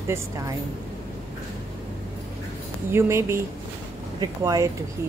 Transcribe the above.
This time, you may be required to heat.